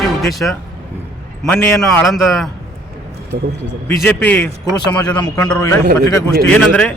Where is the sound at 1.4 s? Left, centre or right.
Centre.